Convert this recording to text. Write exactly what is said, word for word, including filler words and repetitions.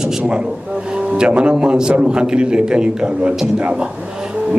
Susuma dɔ jamana mansalu hakili le ka ɲi k'a lɔ diina ma.